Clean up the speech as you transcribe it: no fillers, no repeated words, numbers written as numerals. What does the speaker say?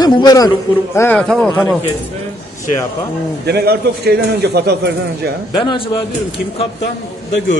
Bumerang. Grup grup He, tamam. Hareketli şey yapan. Demek Artox şeyden önce, Fatal Fire'dan önce ha? Ben acaba diyorum Kim Kaptan da gördüm.